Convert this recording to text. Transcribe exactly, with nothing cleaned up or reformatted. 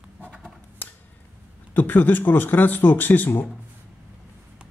Το πιο δύσκολο scratch, το οξύσιμο.